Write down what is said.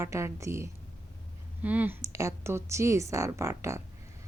Butter দিয়ে। এত cheese আর butter.